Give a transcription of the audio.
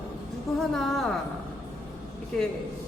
누구 하나 이렇게.